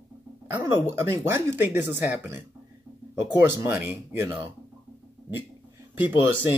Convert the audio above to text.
I don't know. I mean, why do you think this is happening? Of course, money, you know. People are seeing.